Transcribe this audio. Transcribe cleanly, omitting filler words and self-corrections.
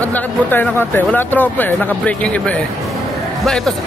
Lakad po tayo ng konti. Wala tropa eh. Naka-break yung iba eh. Ba, ito,